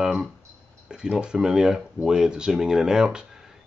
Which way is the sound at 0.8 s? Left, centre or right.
Centre.